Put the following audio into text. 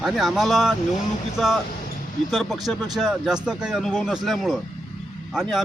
आणि आम्हाला निवडणुकीचा इतर पक्षापेक्षा जास्त काही अनुभव नसल्यामुळं आणि.